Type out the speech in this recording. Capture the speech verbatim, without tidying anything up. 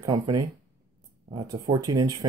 Company. Uh, it's a fourteen inch fan.